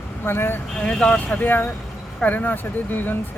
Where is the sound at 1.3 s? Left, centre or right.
Left.